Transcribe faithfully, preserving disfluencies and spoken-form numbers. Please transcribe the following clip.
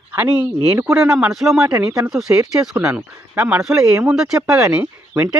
అని నేను కూడా నా మనసులో మాటని తనతో షేర్ చేసుకున్నాను. నా మనసులో ఏముందో చెప్పగానే వెంటనే.